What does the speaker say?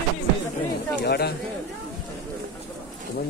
Bueno, y ahora,